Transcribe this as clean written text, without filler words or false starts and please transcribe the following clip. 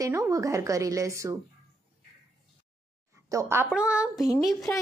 તેનો વઘાર કરી લેશું. તો આપણો આ ભીંડી ફ્રાય.